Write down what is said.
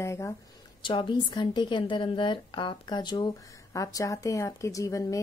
जाएगा। 24 घंटे के अंदर अंदर आपका जो आप चाहते हैं आपके जीवन में।